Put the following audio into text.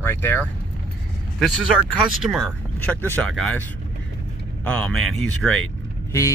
Right there. This is our customer. Check this out, guys. Oh man, he's great. He